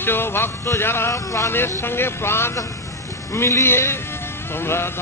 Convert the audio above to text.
ভক্ত যারা প্রাণের সঙ্গে প্রাণ মিলিয়ে তোমরা।